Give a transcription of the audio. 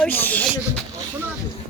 Her yerde alsana abi.